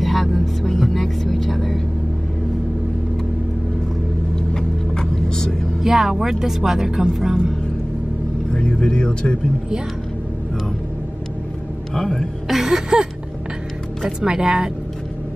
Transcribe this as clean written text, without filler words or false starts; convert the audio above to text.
To have them swinging next to each other. We'll see. Yeah, where'd this weather come from? Are you videotaping? Yeah. Oh. Hi. That's my dad.